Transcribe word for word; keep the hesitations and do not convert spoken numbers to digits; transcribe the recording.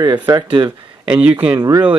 Effective, and you can really